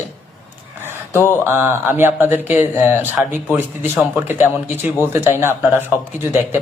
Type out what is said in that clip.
তো আমি আপনাদেরকে সার্বিক পরিস্থিতি সম্পর্কে তেমন কিছুই বলতে চাই না, আপনারা সব কিছু দেখতে।